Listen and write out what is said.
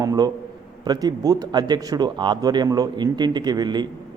ప్రతి బూత్ అధ్యక్షుడు ఆధ్వర్యంలో ఇంటింటికి వెళ్లి.